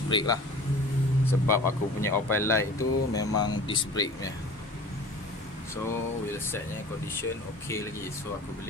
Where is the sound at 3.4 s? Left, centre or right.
Centre.